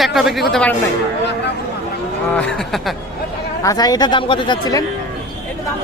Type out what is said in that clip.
একটা বিক্রি করতে পারেন নাই। আচ্ছা, এটার দাম কত চাচ্ছিলেন?